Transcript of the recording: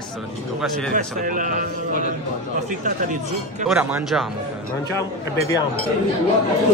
Dico, qua si vede che Questa è la frittata di zucca. Ora mangiamo. Mangiamo e beviamo.